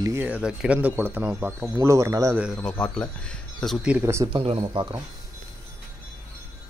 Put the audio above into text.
அதை கிடந்த கோலத்தை நம்ம பார்க்குறோம். மூலவர்னால அதை நம்ம பார்க்கல. அதை சுற்றி இருக்கிற சிற்பங்களை நம்ம பார்க்குறோம்.